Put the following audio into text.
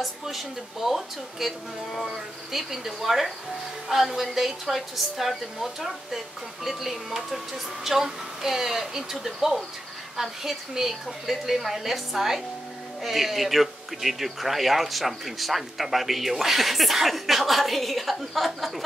Was pushing the boat to get more deep in the water, and when they tried to start the motor, the completely motor just jumped into the boat and hit me completely my left side. Did you cry out something, Sancta Maria? Santa Maria, no.